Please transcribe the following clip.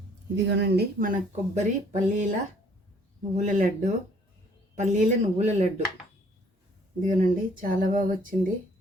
ఇదిగోనండి మన కొబ్బరి పల్లీల నువ్వుల లడ్డు, పల్లీల నువ్వుల లడ్డు. ఇదిగోనండి చాలా బాగా వచ్చింది.